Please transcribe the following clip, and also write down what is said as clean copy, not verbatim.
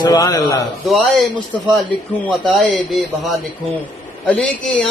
सुभान अल्लाह। दुआए मुस्तफ़ा लिखूं, अताए बेबहा लिखूं, अली की।